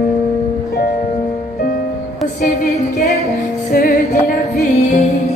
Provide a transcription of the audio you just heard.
Aussi vite qu'elle se dit la vie.